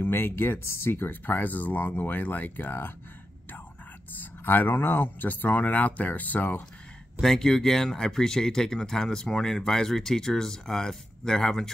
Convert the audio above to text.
You may get secret prizes along the way, like donuts. I don't know, just throwing it out there. So thank you again. I appreciate you taking the time this morning. Advisory teachers, if they're having